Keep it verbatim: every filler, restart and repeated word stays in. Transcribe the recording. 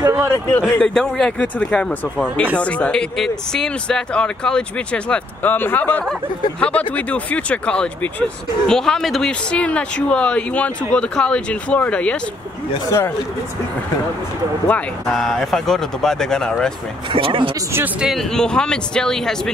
They don't react good to the camera so far. We noticed that. It, it seems that our college bitch has left. Um, how about how about we do future college bitches? Mohammed, we've seen that you uh you want to go to college in Florida, yes? Yes, sir. Why? Uh, if I go to Dubai, they're gonna arrest me. It's just in Mohammed's Deli has been.